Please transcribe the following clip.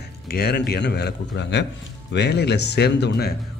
கேரண்டியான வேலை கொடுக்குறாங்க. வேலையில் சேர்ந்தவுடனே.